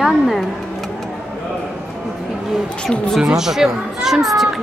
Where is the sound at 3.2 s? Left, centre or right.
Centre.